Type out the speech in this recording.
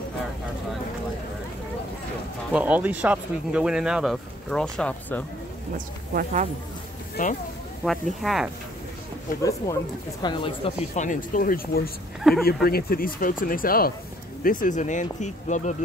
Well, all these shops we can go in and out of. They're all shops, so. What have? Huh? What they have? Well, this one is kind of like stuff you'd find in Storage Wars. Maybe you bring it to these folks and they say, oh, this is an antique, blah, blah, blah.